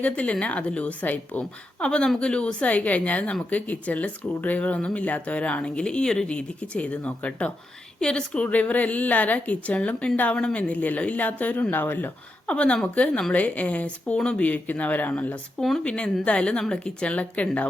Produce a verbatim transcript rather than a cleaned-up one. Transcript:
വേഗത്തിൽ തന്നെ അത് ലൂസായി പോവും. അപ്പോൾ നമുക്ക് ലൂസായി കഴിഞ്ഞാൽ നമുക്ക് കിച്ചണിൽ സ്ക്രൂ ഡ്രൈവറൊന്നും ഇല്ലാത്തവരാണെങ്കിൽ ഈ ഒരു രീതിക്ക് ചെയ്ത് നോക്കട്ടോ. ഈ ഒരു സ്ക്രൂ ഡ്രൈവർ എല്ലാവരുടെ കിച്ചണിലും ഉണ്ടാവണമെന്നില്ലല്ലോ, ഇല്ലാത്തവരുണ്ടാവുമല്ലോ. അപ്പോൾ നമുക്ക് നമ്മൾ സ്പൂൺ ഉപയോഗിക്കുന്നവരാണല്ലോ, സ്പൂൺ പിന്നെ എന്തായാലും നമ്മുടെ കിച്ചണിലൊക്കെ ഉണ്ടാവും.